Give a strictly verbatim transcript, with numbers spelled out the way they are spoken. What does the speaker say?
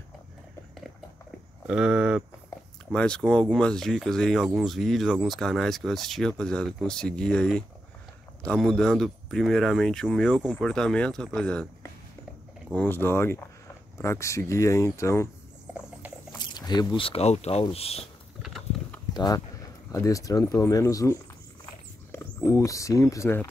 Uh, mas com algumas dicas aí em alguns vídeos, alguns canais que eu assisti, rapaziada, consegui aí tá mudando primeiramente o meu comportamento, rapaziada, com os dog, pra conseguir aí então rebuscar o Taurus, tá adestrando pelo menos o, o simples, né,